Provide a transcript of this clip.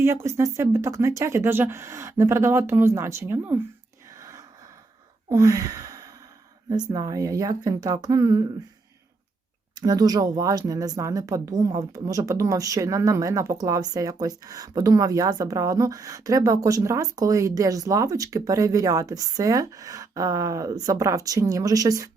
Якось на себе так натяг, я навіть не придала тому значення. Ну, ой, не знаю, як він так. Ну, не дуже уважний, не знаю, не подумав. Може, подумав, що на мене поклався якось, подумав, я забрала. Ну, треба кожен раз, коли йдеш з лавочки, перевіряти все, забрав чи ні. Може, щось.